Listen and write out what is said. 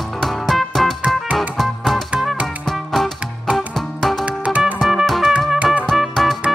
(no speech)